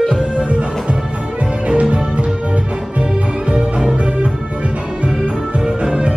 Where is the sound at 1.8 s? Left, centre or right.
Right.